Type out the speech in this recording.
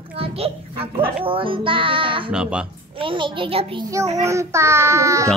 Tadi aku unta. Kenapa? Mimi juga bisa unta.